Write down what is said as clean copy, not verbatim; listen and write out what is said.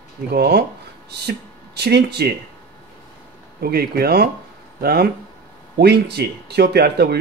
이거 17인치 요게 있고요. 그 다음 5인치 TOP RW.